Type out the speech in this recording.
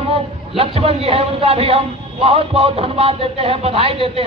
लक्ष्मण जी है, उनका भी हम बहुत बहुत धन्यवाद देते हैं, बधाई देते हैं।